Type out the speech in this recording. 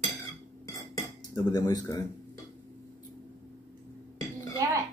Da budemo iskreni.